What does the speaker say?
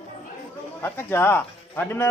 Hat kaja. Hat nimna.